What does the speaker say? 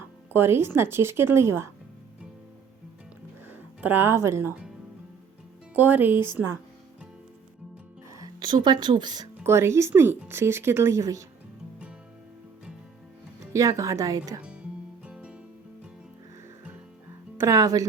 Корисна чи шкідлива? Правильно. Корисна. Чупа-чупс корисний чи шкідливий? Як гадаєте? Правильно.